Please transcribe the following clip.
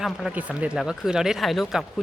ทำภารกิจสำเร็จแล้วก็คือเราได้ถ่ายรูปกับคุณ